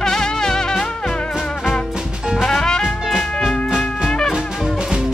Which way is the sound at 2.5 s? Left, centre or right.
Centre.